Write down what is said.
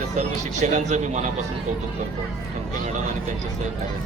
सर्व शिक्षकांचं मी मनापासून कौतुक करतो, ठमके मॅडम आणि त्यांच्या सहकार्याचं.